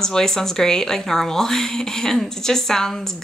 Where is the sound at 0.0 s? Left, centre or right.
Centre.